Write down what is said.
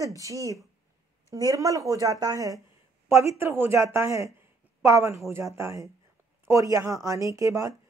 जीव निर्मल हो जाता है, पवित्र हो जाता है, पावन हो जाता है। और यहाँ आने के बाद।